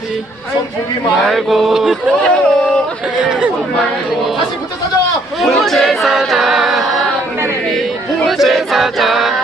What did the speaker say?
손 보기 말고. 말고. 다시 부채 사자. 부채사자. 부채사자.